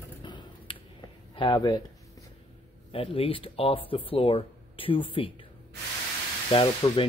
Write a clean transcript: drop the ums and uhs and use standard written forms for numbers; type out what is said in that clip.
Have it at least off the floor 2 feet. That'll prevent